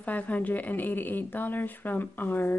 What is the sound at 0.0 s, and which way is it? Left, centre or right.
Speech, centre.